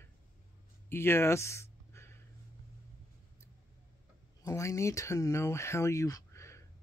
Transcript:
Yes. Well, I need to know how you.